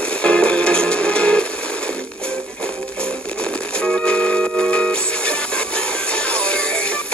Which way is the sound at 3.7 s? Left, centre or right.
Centre.